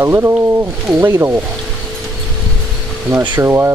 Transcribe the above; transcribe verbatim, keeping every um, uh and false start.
A little ladle. I'm not sure why.